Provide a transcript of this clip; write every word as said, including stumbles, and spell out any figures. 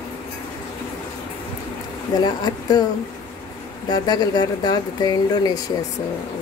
जाल्यार आतां दादागेले घरा दाद थंय इंडोनेशिया आसा.